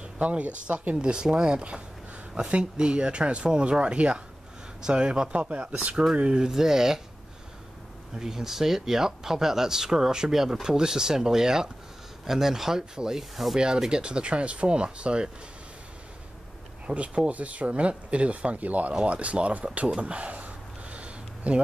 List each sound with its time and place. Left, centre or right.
0.0 s speech: right
6.4 s speech: centre
8.2 s speech: centre
16.8 s speech: right
20.0 s a sound: right